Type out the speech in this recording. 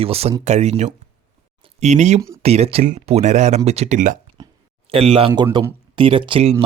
ദിവസം കഴിഞ്ഞു. ഇനിയും തിരച്ചിൽ പുനരാരംഭിച്ചിട്ടില്ല. എല്ലാം കൊണ്ടും തിരച്ചിൽ.